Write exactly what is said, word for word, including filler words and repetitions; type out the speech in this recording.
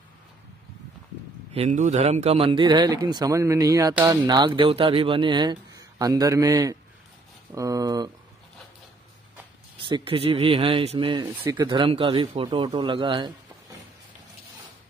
हिंदू धर्म का मंदिर है, लेकिन समझ में नहीं आता। नाग देवता भी बने हैं अंदर में, आ, सिख जी भी हैं इसमें, सिख धर्म का भी फोटो वोटो लगा है।